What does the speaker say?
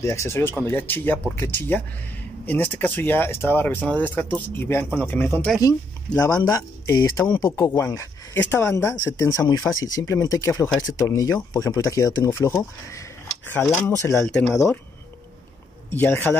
De accesorios cuando ya chilla, ¿por qué chilla? En este caso ya estaba revisando el Stratus y vean con lo que me encontré. Aquí la banda estaba un poco guanga. Esta banda se tensa muy fácil, simplemente hay que aflojar este tornillo. Por ejemplo, ahorita aquí ya lo tengo flojo. Jalamos el alternador y al jalar